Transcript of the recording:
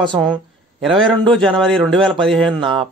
కోసం 22 జనవరి 2015న.